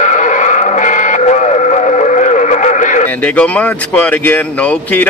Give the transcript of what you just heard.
And they go Mod Squad again. No key.